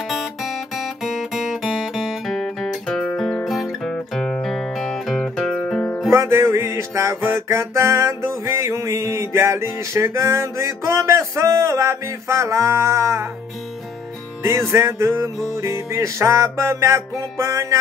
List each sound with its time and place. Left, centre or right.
1.0 s music: centre
2.3 s music: centre
5.6 s music: centre
6.1 s music: right
14.4 s music: right